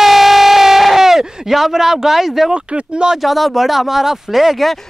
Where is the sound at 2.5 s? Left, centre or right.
Right.